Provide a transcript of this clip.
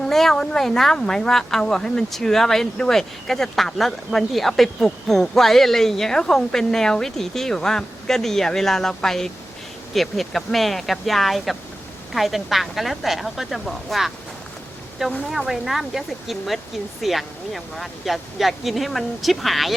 แนวมันไว้น้ำหมายว่าเอาให้มันเชื้อไว้ด้วย ก็จะตัดแล้วบางทีเอาไปปลูกไว้อะไรอย่างเงี้ยก็คงเป็นแนววิถีที่แบบว่าก็ดีอะเวลาเราไป เก็บเห็ดกับแม่กับยายกับใครต่างๆ ก็แล้วแต่เขาก็จะบอกว่า จงแนวไว้น้ำจะสกินเมดกินเสียงอย่างว่าอย่ากินให้มันชิบหาย